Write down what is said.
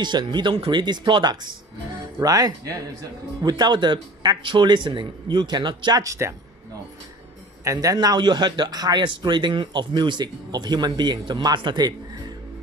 We don't create these products, right? Yeah, exactly. Without the actual listening, you cannot judge them. No. And then now you heard the highest grading of music of human being, the master tape.